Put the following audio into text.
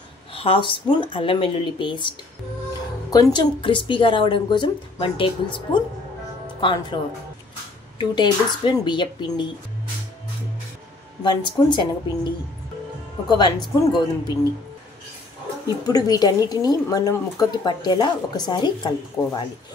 Half spoon అల్లం వెల్లుల్లి paste, కొంచెం క్రిస్పీగా రావడం కోసం 1 table spoon cornflour, 2 table spoon బియ్యం పిండి, 1 స్పూన్ శనగపిండి, ఒక 1 స్పూన్ గోధుమ పిండి. ఇప్పుడు వీటన్నిటిని మనం ముక్కకి పట్టేలా ఒకసారి కలుపుకోవాలి.